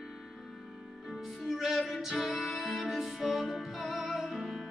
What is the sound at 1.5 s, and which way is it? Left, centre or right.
Music, centre.